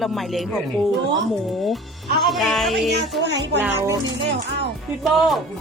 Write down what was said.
ไม้เลี้ยงพ่อปู่ หัวหมู เอาไป ไก่ เอาไปยาสูให้พ่อ เรา นี่เร็ว เอา พี่โป้